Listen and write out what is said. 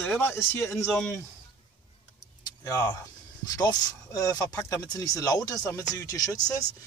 Selber ist hier in so einem, ja, Stoff verpackt, damit sie nicht so laut ist, damit sie gut geschützt ist.